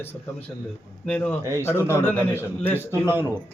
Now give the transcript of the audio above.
Sir, commission లేదు. నేను ఇస్తున్నావు నువ్వు కమిషన్. లేదు. ఇస్తున్నావు నువ్వు.